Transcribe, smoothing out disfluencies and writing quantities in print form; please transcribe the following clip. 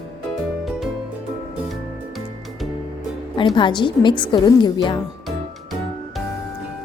आणि भाजी मिक्स करून घेऊया.